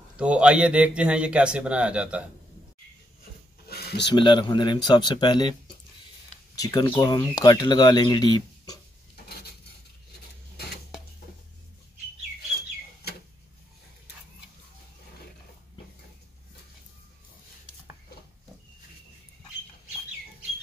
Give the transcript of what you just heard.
तो आइए देखते हैं ये कैसे बनाया जाता है। बिस्मिल्लाहिर्रहमानिर्रहीम। सबसे पहले चिकन को हम कट लगा लेंगे डीप।